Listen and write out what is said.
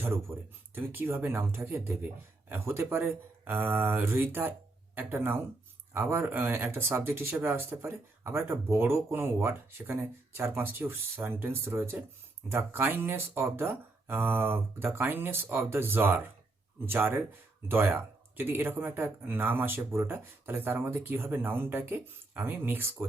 উপরে তুমি কিভাবে নামটাকে দেবে? হতে পারে রীতা একটা নাউন, আবার একটা সাবজেক্ট হিসেবে আসতে পারে, আবার একটা বড় কোনো ওয়ার্ড, সেখানে চার পাঁচটি সেন্টেন্স রয়েছে। The kindness of the Tsar, জারের দয়া, যদি এরকম একটা নাম আসে পুরোটা, তাহলে তার মধ্যে কীভাবে নাউনটাকে আমি মিক্স করছি।